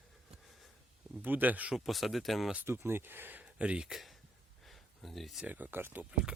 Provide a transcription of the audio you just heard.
Буде що посадити на наступний рік. Дивіться, яка картопелька.